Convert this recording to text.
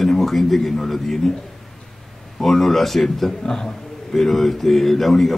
Tenemos gente que no lo tiene o no lo acepta, pero la única